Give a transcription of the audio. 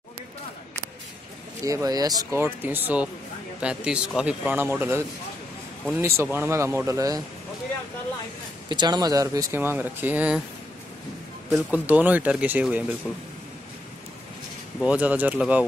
ये भाई एस्कॉर्ट 335 काफ़ी पुराना मॉडल है, 1992 का मॉडल है। 95,000 रुपये इसकी मांग रखी है। बिल्कुल दोनों ही टायर घिसे हुए हैं, बिल्कुल बहुत ज़्यादा जर लगा हुआ।